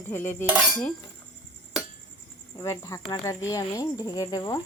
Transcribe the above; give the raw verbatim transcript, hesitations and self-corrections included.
ঢেলে দিয়েছি। এবার ঢাকনাটা দিয়ে আমি ঢেকে দেব।